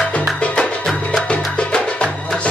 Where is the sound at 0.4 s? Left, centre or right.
Left.